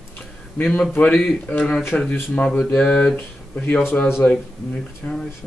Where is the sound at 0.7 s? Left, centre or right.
Centre.